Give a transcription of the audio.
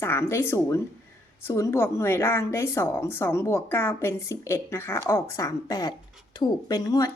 3 ได้ 0 0 บวกหน่วยล่างได้ 2 2 บวก 9 เป็น 11 นะคะ ออก 38 ถูกเป็นงวด